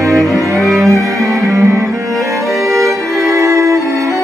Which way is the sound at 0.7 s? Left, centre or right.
Right.